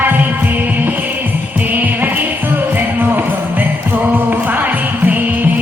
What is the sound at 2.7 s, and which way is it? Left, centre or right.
Music, right.